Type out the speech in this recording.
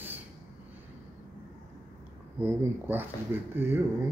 Ou um quarto de bebê, ou